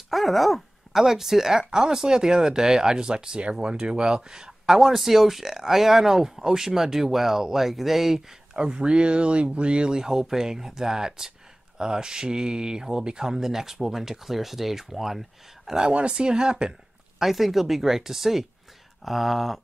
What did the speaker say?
I don't know. I like to see, honestly, at the end of the day, I just like to see everyone do well. I want to see Ayano Oshima do well. Like, they are really, really hoping that she will become the next woman to clear stage 1. And I want to see it happen. I think it'll be great to see.